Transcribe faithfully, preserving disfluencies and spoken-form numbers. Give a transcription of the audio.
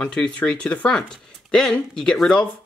One, two, three to the front. Then you get rid of